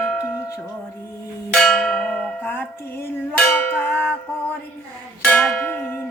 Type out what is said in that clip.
কিশোরী অলকা তিলকা করি সাজিল।